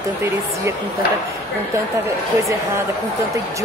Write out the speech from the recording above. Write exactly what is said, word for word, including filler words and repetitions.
Tanta heresia, com tanta, com tanta coisa errada, com tanta idiotice.